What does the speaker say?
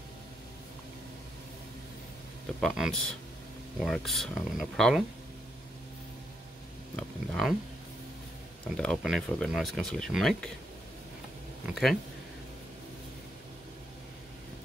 The buttons works no problem. Up and down. And the opening for the noise cancellation mic. Okay.